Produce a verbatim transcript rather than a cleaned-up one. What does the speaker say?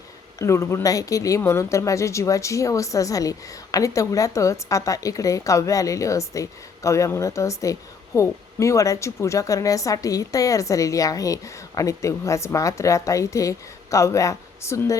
लुडबुड नाही केली म्हणून तर माझ्या जीवाचीही अवस्था झाली. आणि तेवढ्यातच आता इकडे काव्य आलेले असते. काव्या म्हणत असते, हो मी वडाची पूजा करण्यासाठी तयार झालेली आहे. आणि तेव्हाच मात्र आता इथे काव्या सुंदर.